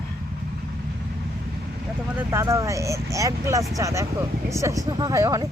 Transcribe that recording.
তোমাদের দাদা ভাই এক গ্লাস চা দেখো, বিশ্বাস হয় অনেক।